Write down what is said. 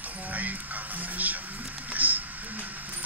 Yes.